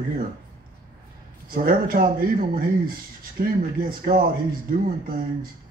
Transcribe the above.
Here. So every time, even when he's scheming against God, he's doing things.